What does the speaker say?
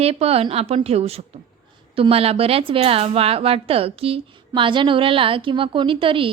पण आपण ठेवू शकतो. तुम्हाला बऱ्याच वेळा वाटतं की माझ्या नवऱ्याला किंवा कोणीतरी.